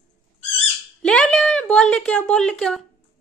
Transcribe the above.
ले, ले, बॉल लेके आओ, बॉल लेके आओ।